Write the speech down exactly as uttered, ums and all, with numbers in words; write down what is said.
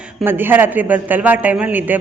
ಮಧ್ಯರಾತ್ರಿ ಬರುತ್ತಲ್ವ, ಆ ಟೈಮಲ್ಲಿ ನಿದ್ದೆ.